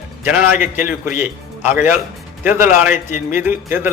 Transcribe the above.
ஜனநாயக கேள்விக்குறியே. ஆகையால் தேர்தல் ஆணையத்தின் மீது தேர்தல்